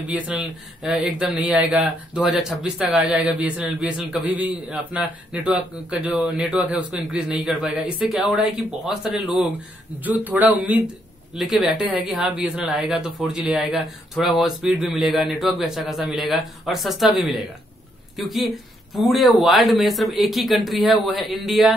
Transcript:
BSNL एकदम नहीं आएगा, 2026 तक आ जाएगा बीएसएनएल, बीएसएनएल कभी भी अपना नेटवर्क का जो नेटवर्क है उसको इंक्रीज नहीं कर पाएगा। इससे क्या हो रहा है कि बहुत सारे लोग जो थोड़ा उम्मीद लेके बैठे हैं कि हाँ बीएसएनएल आएगा तो 4G ले आएगा, थोड़ा बहुत स्पीड भी मिलेगा, नेटवर्क भी अच्छा खासा मिलेगा और सस्ता भी मिलेगा, क्योंकि पूरे वर्ल्ड में सिर्फ एक ही कंट्री है, वो है इंडिया।